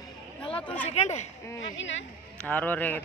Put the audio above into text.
41 second. 6:30 ಆಗೈತೆ.